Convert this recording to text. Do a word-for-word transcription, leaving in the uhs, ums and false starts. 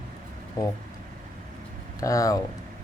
หก เก้า